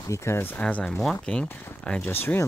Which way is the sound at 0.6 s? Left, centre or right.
Centre.